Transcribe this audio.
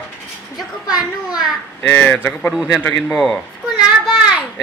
Jacob-a nu ah. E Jacob-a nu hnen atangin maw? School a bai.